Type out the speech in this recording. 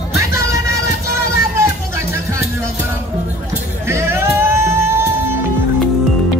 Maze abana basore bamwe ku gace ka Nyirangarama.